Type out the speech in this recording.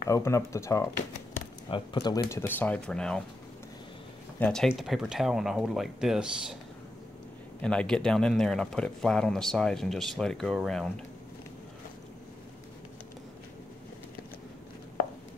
I open up the top. I put the lid to the side for now. Now I take the paper towel and I hold it like this, and I get down in there and I put it flat on the side and just let it go around.